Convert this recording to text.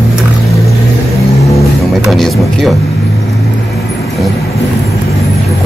Tem um mecanismo aqui, ó.